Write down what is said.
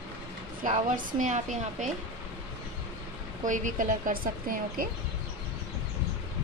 Flowers में आप यहाँ पे कोई भी कलर कर सकते हैं, ओके।